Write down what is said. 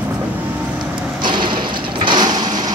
(no speech)